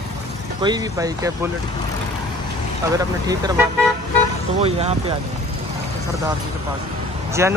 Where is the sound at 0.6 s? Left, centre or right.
Centre.